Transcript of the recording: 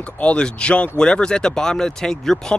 All this junk, whatever's at the bottom of the tank, you're pumping.